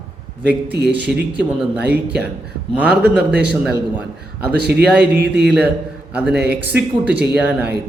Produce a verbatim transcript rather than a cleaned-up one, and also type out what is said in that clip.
വ്യക്തിയെ ശരിക്കും ഒന്ന് നയിക്കാൻ, മാർഗനിർദ്ദേശം നൽകുവാൻ, അത് ശരിയായ രീതിയിൽ അതിനെ എക്സിക്യൂട്ട് ചെയ്യാനായിട്ട്.